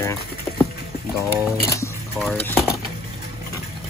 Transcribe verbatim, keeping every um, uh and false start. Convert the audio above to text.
Dolls, cars.